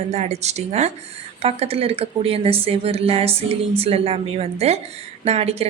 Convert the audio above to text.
வந்து அடிச்சிட்டிங்க. பக்கத்தில் இருக்கக்கூடிய அந்த செவரில், சீலிங்ஸில் எல்லாமே வந்து நான் அடிக்கிற.